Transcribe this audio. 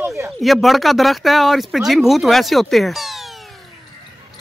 ये बड़ का दरख्त है और इस पे जिन भूत वैसे होते हैं।